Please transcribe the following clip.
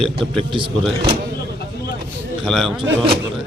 একটা প্র্যাকটিস করে খেলায় অংশগ্রহণ করে।